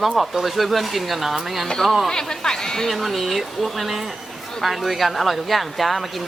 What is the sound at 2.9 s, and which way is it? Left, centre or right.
Speech, centre.